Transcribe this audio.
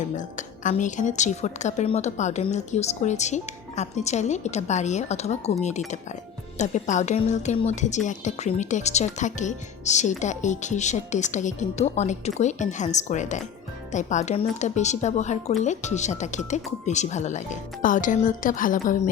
Milk. আমি এখানে 3/4 কাপের মতো powder milk use করেছি। আপনি চাইলে এটা বাড়িয়ে অথবা কমিয়ে দিতে পারেন। তবে পাউডার মিল্কের মধ্যে যে একটা ক্রিমি টেক্সচার থাকে, সেইটা এই খিরসার টেস্টটাকে কিন্তু অনেকটুকুই এনহ্যান্স করে দেয়। তাই পাউডার মিল্কটা বেশি ব্যবহার করলে খিরসাটা খেতে খুব বেশি ভালো লাগে। পাউডার মিল্কটা ভালোভাবে।